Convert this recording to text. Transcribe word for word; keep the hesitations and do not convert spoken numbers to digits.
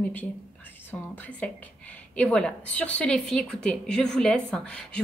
Mes pieds, parce qu'ils sont très secs. Et voilà, sur ce les filles, écoutez, je vous laisse. Je